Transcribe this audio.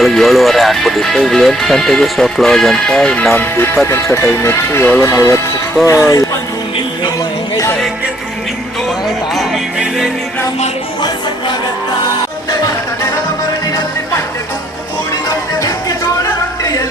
7:30 ಆಗ್ಬಿಟ್ಟಿತ್ತು. ಇಲ್ಲಿ 8 ಗಂಟೆಗೆ ಶೋ ಕ್ಲೋಸ್ ಅಂತ. ಇನ್ನು ಒಂದು 20 ನಿಮಿಷ ಟೈಮ್ ಇತ್ತು. 7:40ಕ್ಕೂ.